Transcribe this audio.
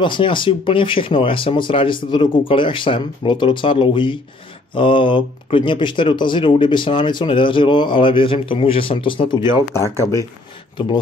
Vlastně asi úplně všechno. Já jsem moc rád, že jste to dokoukali až sem. Bylo to docela dlouhý. Klidně pište dotazy dolů, kdyby se nám něco nedařilo, ale věřím tomu, že jsem to snad udělal tak, aby to bylo.